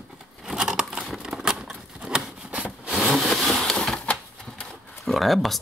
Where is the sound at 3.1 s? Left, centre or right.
Centre.